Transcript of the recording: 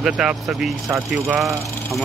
स्वागत है आप सभी साथियों का।